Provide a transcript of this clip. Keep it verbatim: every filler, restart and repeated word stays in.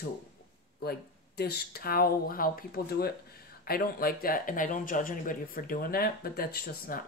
To like dish towel, how people do it. I don't like that, and I don't judge anybody for doing that, but that's just not